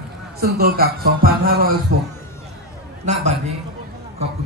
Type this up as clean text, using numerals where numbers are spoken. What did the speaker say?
ซึ่งตรงกับ 2566 ณ บัดนี้ ขอบคุณ.